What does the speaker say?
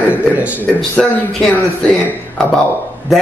If something you can't understand about that.